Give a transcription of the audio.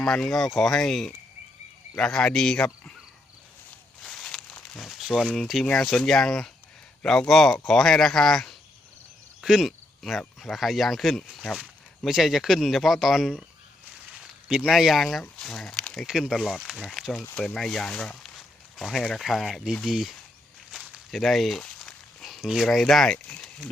มันก็ขอให้ ราคาดีครับ ส่วนทีมงานสวนยาง เราก็ขอให้ราคา ขึ้นนะครับ ราคายางขึ้นครับ ไม่ใช่จะขึ้นเฉพาะตอน ปิดหน้ายางครับให้ขึ้นตลอดนะช่วงเปิดหน้ายางก็ ขอให้ราคาดีๆ จะได้ มีรายได้